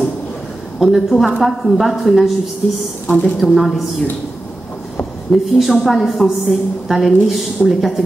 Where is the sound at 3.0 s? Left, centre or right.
Left.